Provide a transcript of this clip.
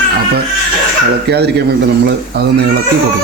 അപ്പോൾ തിളയ്ക്കാതിരിക്കാൻ വേണ്ടി നമ്മൾ അതൊന്ന് ഇളക്കി കൊടുക്കണം.